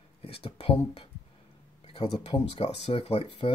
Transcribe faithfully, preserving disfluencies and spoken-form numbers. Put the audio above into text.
It's the pump, because the pump's got to circulate first.